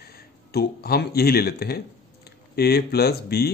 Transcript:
तो हम यही ले लेते हैं, a plus B।